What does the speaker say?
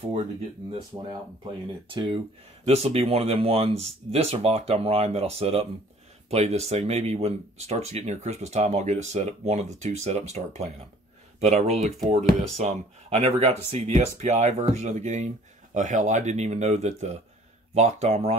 Forward to getting this one out and playing it too. This will be one of them ones, this or Wacht am Rhein, that I'll set up and play this thing. Maybe when it starts to get near Christmas time, I'll get it set up, one of the two set up and start playing them. But I really look forward to this. I never got to see the SPI version of the game. Hell, I didn't even know that the Wacht am Rhein